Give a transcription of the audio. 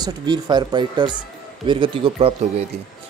वीर fire fighters वीरगति को प्राप्त हो गए थे।